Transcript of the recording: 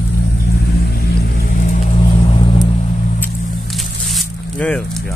Nih, ya.